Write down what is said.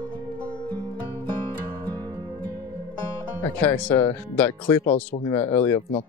Okay, so that clip I was talking about earlier of not